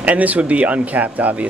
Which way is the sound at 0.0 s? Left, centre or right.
Right.